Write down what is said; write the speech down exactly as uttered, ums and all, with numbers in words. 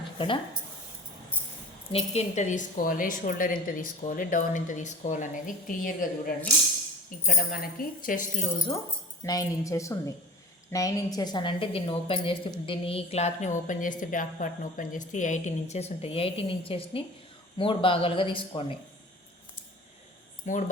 ఇక్కడ నెక్ ఎంత తీసుకోవాలి, షోల్డర్ ఎంత తీసుకోవాలి, డౌన్ ఎంత తీసుకోవాలి అనేది క్లియర్గా చూడండి. ఇక్కడ మనకి chest loose nine inches ఉంది. నైన్ ఇంచెస్ అని అంటే దీన్ని ఓపెన్ చేస్తే, ఇప్పుడు దీన్ని ఈ క్లాత్ని ఓపెన్ చేస్తే, బ్యాక్ పార్ట్ని ఓపెన్ చేస్తే ఎయిటీన్ ఇంచెస్ ఉంటాయి. ఎయిటీన్ ఇంచెస్ని మూడు భాగాలుగా తీసుకోండి. మూడు.